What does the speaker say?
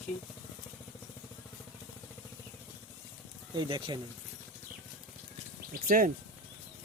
এই দেখেন, দেখছেন?